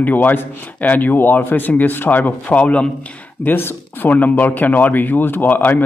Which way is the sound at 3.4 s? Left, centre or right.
Left.